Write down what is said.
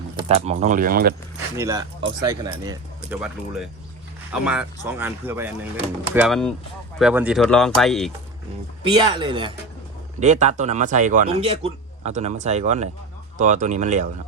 ไปตัดหมองทองเหลืองมันก็ นี่แหละเอาไส้ขนาดนี้เราจะวัดรูเลย เอามาสองอันเพื่อไปอันหนึ่งด้วย เพื่อเพิ่นสิทดลองไฟอีก เปี้ยเลยเนี่ย เด้ตัดตัวนั้นมาใส่ก่อน ตรงแยกกุด เอาตัวนั้นมาใส่ก่อนเลยตัวนี้มันเหลวเนาะ